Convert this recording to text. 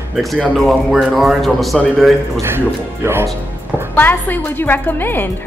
Next thing I know, I'm wearing orange on a sunny day. It was beautiful. Yeah, awesome. Lastly, would you recommend?